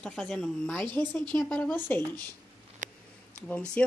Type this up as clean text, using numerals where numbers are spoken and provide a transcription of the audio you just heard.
Tá fazendo mais receitinha para vocês. Vamos se